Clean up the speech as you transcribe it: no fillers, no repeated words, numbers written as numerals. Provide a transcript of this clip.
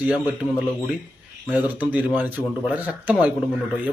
ചെയ്യാൻ പറ്റുമെന്നുള്ളത് കൂടി നേതൃത്വം തീരുമാനിച്ചുകൊണ്ട് വളരെ ശക്തമായിക്കൊണ്ട് മുന്നോട്ട് പോയി.